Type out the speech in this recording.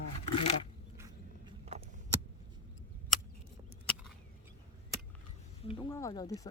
대박. 동그란 가지 어딨어?